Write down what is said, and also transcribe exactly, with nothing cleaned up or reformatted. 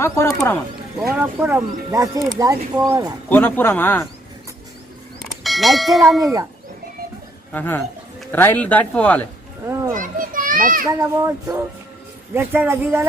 కోనపురమా? కోనపురం దాటి దాటిపోవాలా. కోనపురమా? లైట్ ఇక. ఆహా. రైలు దాటిపోవాలి. బస్కన్నా పోవచ్చు, లెచ్చ దిగాల.